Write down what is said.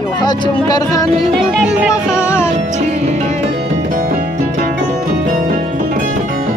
Ñuqachum karqani waqachiq.